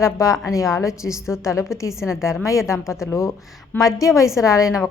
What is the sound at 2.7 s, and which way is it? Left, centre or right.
A woman's voice, centre.